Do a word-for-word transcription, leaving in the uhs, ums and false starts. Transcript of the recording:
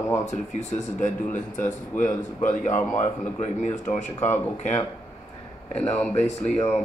To the few sisters that do listen to us as well. This is Brother Yarmar from the Great Millstone Chicago camp. And um, basically, um,